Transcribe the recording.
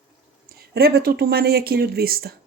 Риби тут у мене є кілю 200.